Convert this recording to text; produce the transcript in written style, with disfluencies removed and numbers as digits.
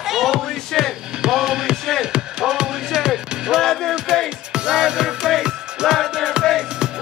Holy shit! Holy shit! Holy shit! Leatherface! Leatherface! Leatherface!